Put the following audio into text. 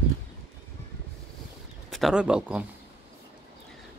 Второй балкон.